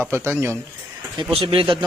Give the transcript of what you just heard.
Papalitan yon. May posibilidad na.